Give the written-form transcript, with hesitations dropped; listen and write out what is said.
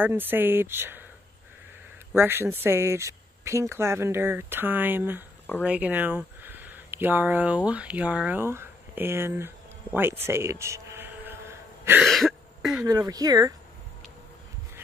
Garden sage, Russian sage, pink lavender, thyme, oregano, yarrow, and white sage. And then over here,